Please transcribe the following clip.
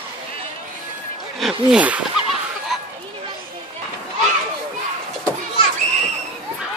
Ooh.